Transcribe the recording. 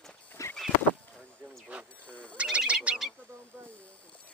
Będziemy, bo jeszcze w miarę pogoda.